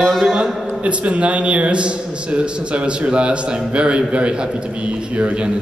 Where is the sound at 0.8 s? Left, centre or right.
Right.